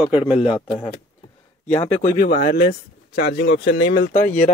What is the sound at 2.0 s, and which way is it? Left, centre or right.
Speech, left.